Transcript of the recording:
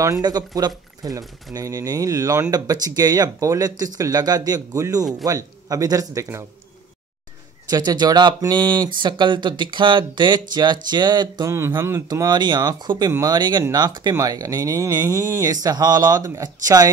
लौंडे को पूरा फेलना पड़ेगा। नहीं नहीं नहीं, लौंडा बच गया, बोले तो इसको लगा दिया गुल्लू वल। अब इधर से देखना होगा। चाचा जोड़ा अपनी शक्ल तो दिखा दे चाचा, तुम हम तुम्हारी आंखों पे मारेगा, नाक पे मारेगा। नहीं नहीं नहीं, ऐसे हालात में अच्छा है।